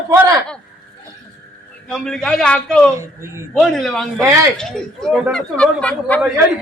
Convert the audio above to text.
போறேன். நம்மளுக்காக அக்கா போன்ல வாங்குது. ஏய், 2 லட்சம் லோன் வாங்க போறேன். ஏறி.